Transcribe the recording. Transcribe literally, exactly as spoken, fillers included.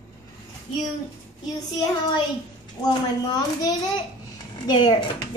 You you see how I well my mom did it? There.